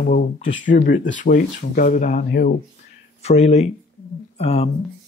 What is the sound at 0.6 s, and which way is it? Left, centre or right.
Speech, left.